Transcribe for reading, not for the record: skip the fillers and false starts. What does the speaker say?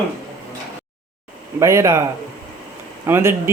ভাইয়েরা, আমাদের।